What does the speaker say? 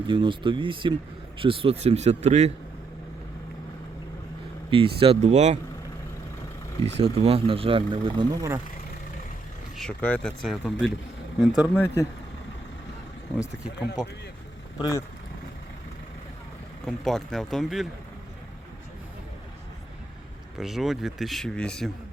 98 673 52 52, на жаль, не видно номера. Шукайте цей автомобіль в інтернеті. Ось такий компакт. Привіт. Компактний автомобіль. Peugeot 2008.